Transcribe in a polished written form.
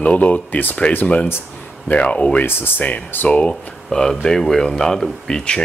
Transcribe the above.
Nodal displacements, they are always the same. So they will not be changed.